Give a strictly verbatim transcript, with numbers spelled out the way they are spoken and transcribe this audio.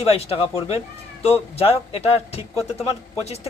বাইশ টাকা পড়বে। তো যাই হোক, এটা ঠিক করতে তোমার পঁচিশ থেকে।